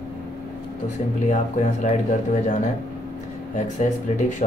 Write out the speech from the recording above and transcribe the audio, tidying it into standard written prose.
तो सिंपली आपको यहाँ स्लाइड करते हुए जाना है, एक्सेसिबिलिटी।